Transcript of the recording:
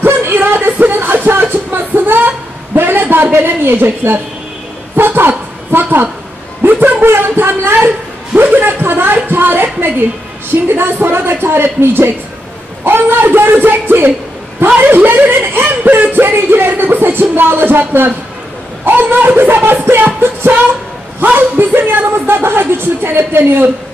Halkın iradesinin açığa çıkmasını böyle darbelemeyecekler. Fakat bütün bu yöntemler bugüne kadar kâr etmedi. Şimdiden sonra da kâr etmeyecek. Onlar görecek ki tarihlerinin en büyük yenilgilerini bu seçimde alacaklar. Onlar bize baskı yaptıkça halk bizim yanımızda daha güçlü kenetleniyor.